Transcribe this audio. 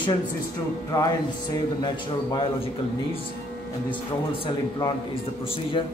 Is to try and save the natural biological needs, and this stromal cell implant is the procedure.